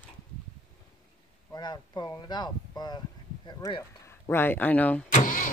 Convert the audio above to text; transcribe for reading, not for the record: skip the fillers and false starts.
When I was pulling it off, it ripped. Right, I know.